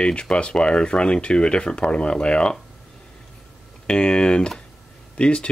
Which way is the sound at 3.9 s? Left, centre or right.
Centre.